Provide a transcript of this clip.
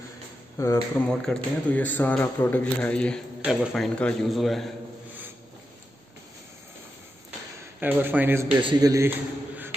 Promote करते हैं। तो ये सारा प्रोडक्ट जो है ये एवरफाइन का यूज़ हुआ है। Everfine is basically